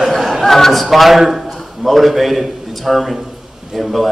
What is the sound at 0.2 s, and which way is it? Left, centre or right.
A man's voice, centre.